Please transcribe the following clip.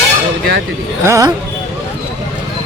ఒక జాతిది. ఆ?